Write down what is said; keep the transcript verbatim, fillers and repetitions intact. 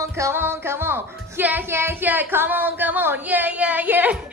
Come on, come on. Yeah, yeah, yeah. Come on, come on. Yeah, yeah, yeah.